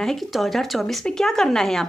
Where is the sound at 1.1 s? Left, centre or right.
Centre.